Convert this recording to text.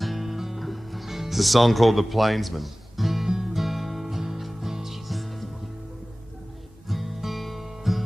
It's a song called The Plainsman.